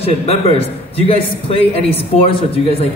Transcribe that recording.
Members, do you guys play any sports or do you guys like